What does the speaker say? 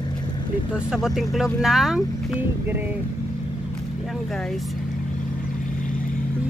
Dito sa Boating Club ng Tigre. Yan guys.